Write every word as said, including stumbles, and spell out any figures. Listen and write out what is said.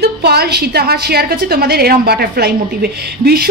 পাল সীতাহার share করছে তোমাদের এরম বাটারফ্লাই মোটিভে। ভীষণ।